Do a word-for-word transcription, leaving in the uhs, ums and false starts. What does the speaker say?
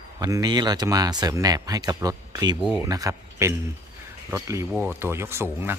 วันนี้เราจะมาเสริมแหนบให้กับรถรีโวนะครับ เป็น รถรีโวตัวยกสูงนะ